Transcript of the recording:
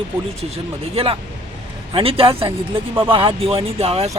Police स्टेशनमध्ये गेला आणि त्या सांगितलं की बाबा हा दिवाणी दाव्यास.